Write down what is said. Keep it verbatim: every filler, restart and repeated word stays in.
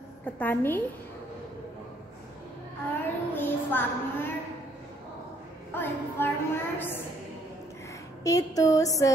Petani? Are we farmer? Oh, farmers? Itu.